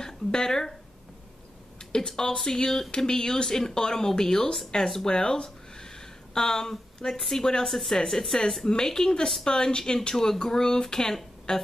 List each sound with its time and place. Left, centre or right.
0.0 s speech: centre
1.8 s speech: left
10.1 s speech: centre